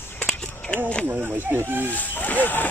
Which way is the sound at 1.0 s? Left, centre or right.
Right.